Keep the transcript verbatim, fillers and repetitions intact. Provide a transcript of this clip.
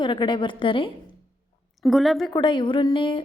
ಹೊರಗಡೆ ಬರ್ತಾರೆ. ಗುಲಾಬಿ ಕೂಡ ಇವರನ್ನೇ.